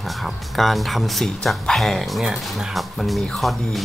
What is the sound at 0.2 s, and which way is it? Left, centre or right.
Speech, centre.